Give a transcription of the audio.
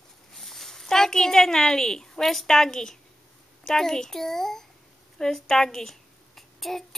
Doggy 在哪里？Where's Doggy? Doggy. Where's Doggy?